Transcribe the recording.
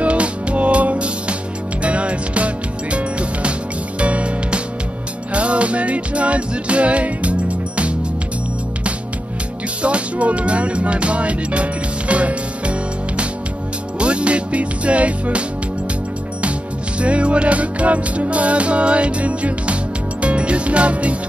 So poor. And then I start to think about how many times a day do thoughts roll around in my mind and not get expressed? Wouldn't it be safer to say whatever comes to my mind and just not think